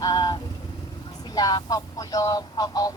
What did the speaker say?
Sila Kong Pulong, Kong.